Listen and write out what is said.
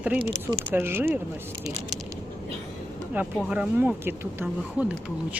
3% жирності. А по грамовці тут там виходить,